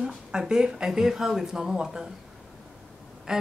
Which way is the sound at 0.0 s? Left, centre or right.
Centre.